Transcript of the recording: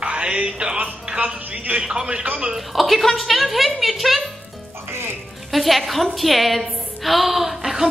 Alter, was ein krasses Video. Ich komme, ich komme. Okay, komm schnell und hilf mir. Tschüss. Okay. Leute, er kommt jetzt. Oh, er kommt.